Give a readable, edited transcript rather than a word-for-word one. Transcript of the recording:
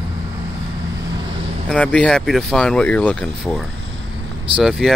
And I'd be happy to find what you're looking for. So if you have